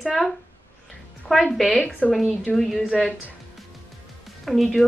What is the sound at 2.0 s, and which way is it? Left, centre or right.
Speech, left.